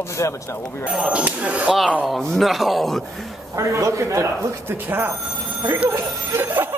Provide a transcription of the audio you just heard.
The damage now. We'll be right back. Oh no! Look at the cap. Are you going?